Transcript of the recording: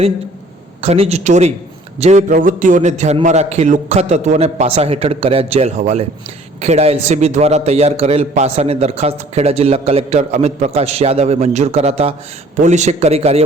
ખનીજ ચોરી જેવી પ્રવૃત્તિઓને ધ્યાનમાં રાખી લુખ્ખા તત્વોને પાસા હેઠળ કર્યા જેલ હવાલે. ખેડા એલસીબી દ્વારા તૈયાર કરેલ પાસાની દરખાસ્ત ખેડા જિલ્લા કલેક્ટર અમિત પ્રકાશ યાદવે મંજૂર કરાતા પોલીસે કરી કાર્યવાહી.